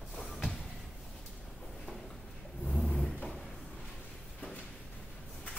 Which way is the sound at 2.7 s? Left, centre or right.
Centre.